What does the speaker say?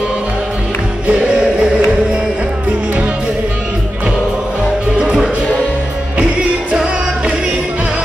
Yeah, happy day. The bridge. He taught me.